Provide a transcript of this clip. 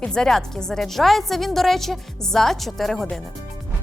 Підзарядки. Заряджається він, до речі, за 4 години.